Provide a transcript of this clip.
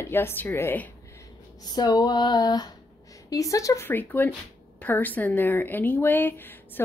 Yesterday. So, he's such a frequent person there anyway. So.